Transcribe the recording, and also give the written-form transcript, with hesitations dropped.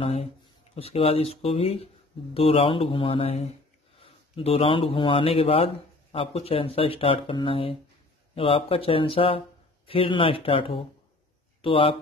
है। उसके बाद इसको भी 2 राउंड घुमाना है। 2 राउंड घुमाने के बाद आपको चैनसा स्टार्ट करना है। जब आपका चैनसा फिर ना स्टार्ट हो तो आप।